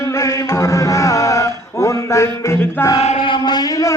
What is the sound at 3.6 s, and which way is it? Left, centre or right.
Speech, left.